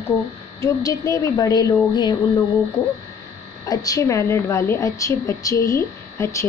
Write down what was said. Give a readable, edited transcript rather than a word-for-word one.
को, जो जितने भी बड़े लोग हैं उन लोगों को अच्छे मैनर्ड वाले अच्छे बच्चे ही अच्छे।